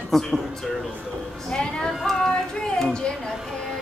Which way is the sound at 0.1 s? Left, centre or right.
Centre.